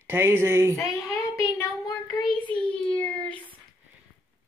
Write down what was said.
Tazy. Say happy, no more greasy ears.